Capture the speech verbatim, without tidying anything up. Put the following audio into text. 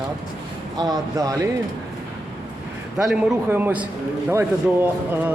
А далі. Далі ми рухаємось. Давайте до.